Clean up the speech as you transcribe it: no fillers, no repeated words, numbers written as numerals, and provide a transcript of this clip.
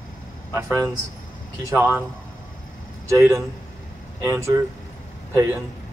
My friends, Keyshawn, Jaden, Andrew, Peyton,